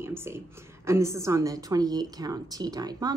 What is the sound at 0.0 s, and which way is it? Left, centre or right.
A woman's voice, centre.